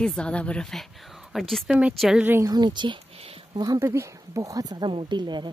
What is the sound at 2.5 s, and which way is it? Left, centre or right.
Speech, right.